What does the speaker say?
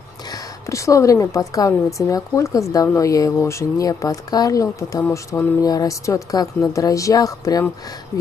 Пришло время подкармливать замиокулькас. Давно я его уже не подкармливал, потому что он у меня растет как на дрожжах, прям